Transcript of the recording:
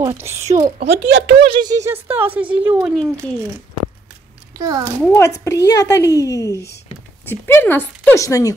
Вот, все. Вот я тоже здесь остался зелененький. Да. Вот, спрятались. Теперь нас точно никто.